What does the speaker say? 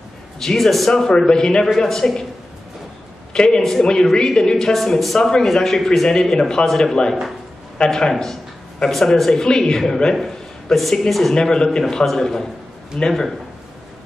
Jesus suffered, but he never got sick. Okay, and when you read the New Testament, suffering is actually presented in a positive light at times. Right? Sometimes they say, flee, right? But sickness is never looked in a positive light. Never.